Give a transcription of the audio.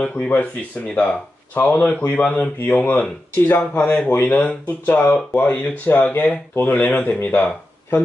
구입할 수 있습니다. 자원을 구입하는 비용은 시장판에 보이는 숫자와 일치하게 돈을 내면 됩니다.